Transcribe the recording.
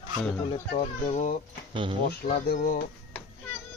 তেঁতুলের টক দেবো, মশলা দেবো।